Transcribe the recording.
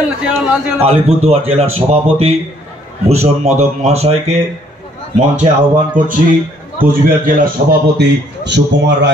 আলিপুরদুয়ার জেলার সভাপতি ভূষণ মদক মহাশয়কে। মঞ্চে আহ্বান করছি কোচবিহার জেলার সভাপতি সুকুমার রায়।